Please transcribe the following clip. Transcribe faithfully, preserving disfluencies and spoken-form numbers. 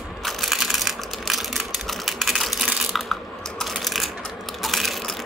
(no speech)